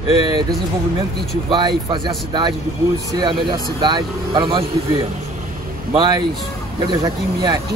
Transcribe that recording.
Desenvolvimento que a gente vai fazer a cidade de Búzios ser a melhor cidade para nós vivermos. Mas quero deixar aqui minha